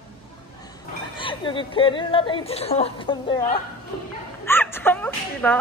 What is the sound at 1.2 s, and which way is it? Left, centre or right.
A woman's voice, centre.